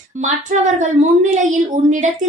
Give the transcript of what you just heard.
மற்றவர்கள் முன்னிலையில் உன்னிடத்தில்